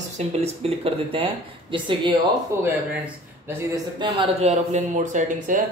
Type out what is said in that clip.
Simple इस पर click कर देते हैं, जिससे कि ये ऑफ हो गया फ्रेंड्स। जैसे देख सकते हैं हमारा जो aeroplane mode settings है।